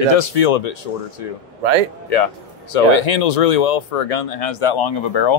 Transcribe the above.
It does feel a bit shorter too. Right? Yeah. So it handles really well for a gun that has that long of a barrel.